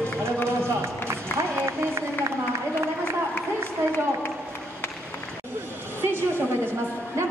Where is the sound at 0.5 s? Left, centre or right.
Right.